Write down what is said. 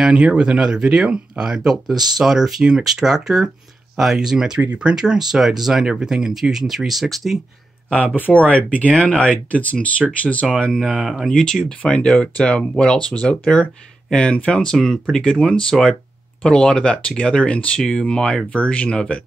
And here with another video. I built this solder fume extractor using my 3D printer. So I designed everything in Fusion 360. Before I began, I did some searches on YouTube to find out what else was out there and found some pretty good ones. So I put a lot of that together into my version of it.